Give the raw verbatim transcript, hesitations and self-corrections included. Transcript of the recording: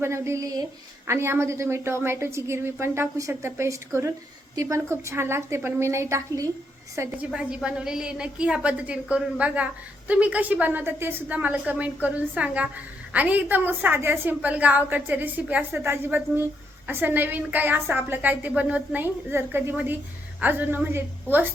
बनवलेली आहे आणि यामध्ये तुम्ही टोमॅटोची गिरवी पण टाकू शकता पेस्ट करून, ती पण खूप छान लागते, पण मी नाही टाकली. सध्याची भाजी बनवलेली आहे. नक्की ह्या पद्धतीने करून बघा. तुम्ही कशी बनवता ते सुद्धा मला कमेंट करून सांगा. आणि एकदम साध्या सिंपल गावाकडच्या रेसिपी असतात. अजिबात मी असं नवीन काय असं आपलं काय ते बनवत नाही. जर कधी मधी अजून म्हणजे वस्तू.